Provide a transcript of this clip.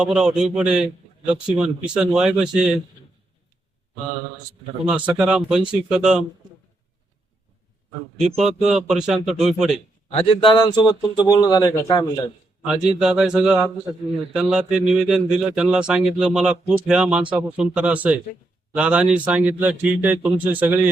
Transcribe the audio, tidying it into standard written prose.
बाबुराव डोईफोडे, लक्ष्मण किसन वायबसे, पुन्हा सखाराम बनशी कदम, दीपक प्रशांत डोईफोडे. अजितदादांसोबत तुमचं बोलणं झालंय का? काय म्हणताय? अजित दादा सगळं त्यांना ते निवेदन दिलं, त्यांना सांगितलं मला खूप ह्या माणसापासून त्रास आहे. दादांनी सांगितलं ठीक आहे, तुमचे सगळे.